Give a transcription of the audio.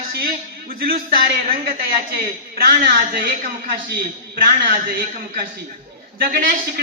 उजलू सारे रंग तयाचे, प्राण आज एकमुखाशी, प्राण आज एकमुखाशी. जगण्या शिकण्या.